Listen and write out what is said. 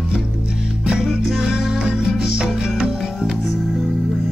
Anytime she goes away.